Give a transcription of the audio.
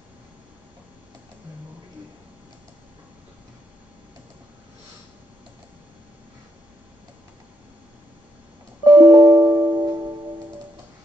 Memory.